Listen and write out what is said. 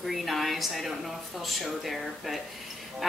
Green eyes. I don't know if they'll show there, but.